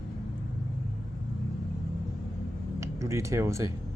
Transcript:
ดู detail สิ